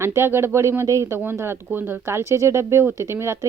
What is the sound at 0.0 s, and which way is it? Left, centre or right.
Speech, right.